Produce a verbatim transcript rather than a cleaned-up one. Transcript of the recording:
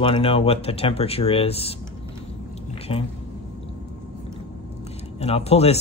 Want to know what the temperature is. Okay. And I'll pull this.